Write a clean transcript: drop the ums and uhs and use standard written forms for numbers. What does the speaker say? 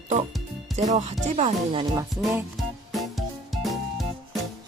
と08番になりますね。